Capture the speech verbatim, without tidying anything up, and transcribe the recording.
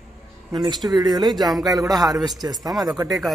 Next వీడియోలో ఈ జామకాయలు కూడా హార్వెస్ట్ చేస్తాం. అదొకటే కాదు.